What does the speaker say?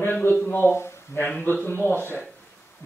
念仏も念仏申せ。